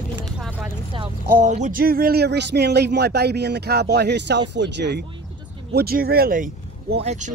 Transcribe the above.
In the car by themselves. Oh, would you really arrest me and leave my baby in the car by herself, would you? Would you really? Well, actually.